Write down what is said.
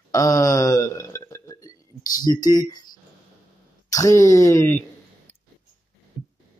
Qui était très.